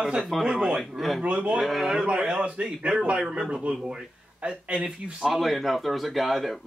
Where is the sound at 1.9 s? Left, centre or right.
Right.